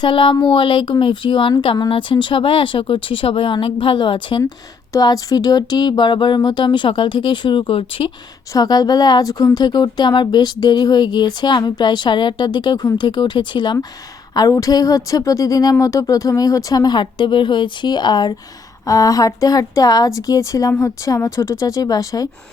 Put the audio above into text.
আসসালামু আলাইকুম এভরিওয়ান, কেমন আছেন সবাই? আশা করছি সবাই অনেক ভালো আছেন। তো আজ ভিডিওটি বরাবরের মতো আমি সকাল থেকেই শুরু করছি। সকালবেলায় আজ ঘুম থেকে উঠতে আমার বেশ দেরি হয়ে গিয়েছে। আমি প্রায় 8:30টার দিকে ঘুম থেকে উঠেছিলাম। আর উঠেই হচ্ছে প্রতিদিনের মতো প্রথমেই হচ্ছে আমি হাঁটতে বের হয়েছি। আর হাঁটতে হাঁটতে আজ গিয়েছিলাম হচ্ছে আমার ছোটো চাচির বাসায়।